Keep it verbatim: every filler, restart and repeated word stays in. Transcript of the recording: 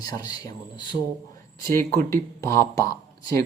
ചർച്ച ചെയ്യാൻ പോകുന്നത്. സോ ചേക്കുട്ടി പാപ്പ.